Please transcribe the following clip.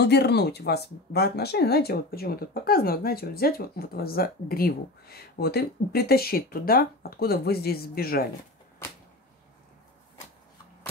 Вернуть вас в отношения, знаете, вот почему тут показано, вот, знаете, вот взять вот вас за гриву, вот, и притащить туда, откуда вы здесь сбежали.